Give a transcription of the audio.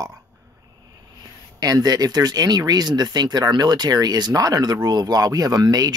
And that if there's any reason to think that our military is not under the rule of law, we have a major